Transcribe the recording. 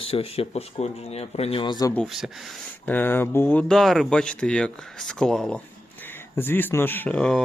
Все, ще пошкодження, я про нього забувся. Був удар, бачите, як склало. Звісно ж,